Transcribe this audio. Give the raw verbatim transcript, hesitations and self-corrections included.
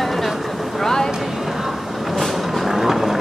Thriving.